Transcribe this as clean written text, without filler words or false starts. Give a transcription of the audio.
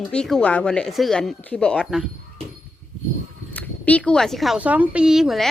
ปีกว่าพุ่นแหละซื้ออันคีย์บอร์ดนะ ปีกว่าสิเข้า2 ปีพุ่นแหละ